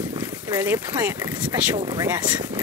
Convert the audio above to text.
where they plant special grass.